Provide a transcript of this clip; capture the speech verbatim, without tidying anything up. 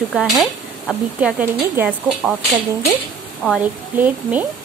चुका है। अभी क्या करेंगे, गैस को ऑफ कर देंगे और एक प्लेट में।